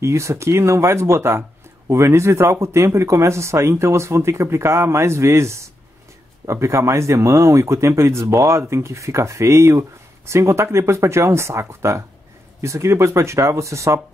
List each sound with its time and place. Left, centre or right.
0.0 s speech: right